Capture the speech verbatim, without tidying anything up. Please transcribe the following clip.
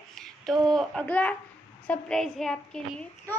तो अगला सरप्राइज़ है आपके लिए। तो।